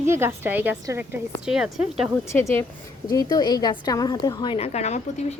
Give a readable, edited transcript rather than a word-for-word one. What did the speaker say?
এই যে গাছটা, এই গাছটার একটা হিস্ট্রি আছে। এটা হচ্ছে যে যেহেতু এই গাছটা আমার হাতে হয় না, কারণ আমার প্রতিবেশী।